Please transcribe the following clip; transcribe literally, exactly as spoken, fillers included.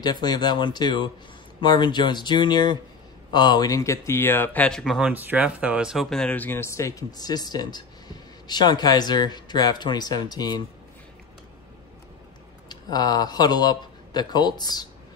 Definitely have that one too. Marvin Jones Junior Oh, we didn't get the uh, Patrick Mahomes draft, though. I was hoping that it was gonna stay consistent. Sean Kizer, draft twenty seventeen. Uh, huddle up the Colts.